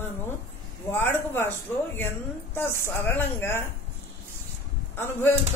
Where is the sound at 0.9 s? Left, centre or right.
Centre.